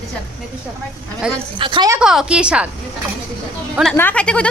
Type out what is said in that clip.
খাইয়া ক কি শাক? ও না, না খাইতে কইতে।